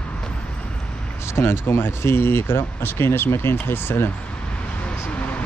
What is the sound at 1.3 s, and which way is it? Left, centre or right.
Speech, left.